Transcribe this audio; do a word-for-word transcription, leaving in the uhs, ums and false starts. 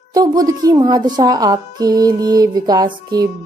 तो बुध की महादशा आपके लिए विकास के।